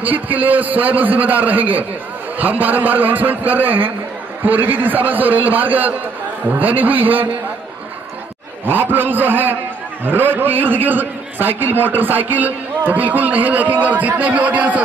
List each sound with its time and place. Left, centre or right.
0.0 s a man's voice: right
8.6 s a man's voice: right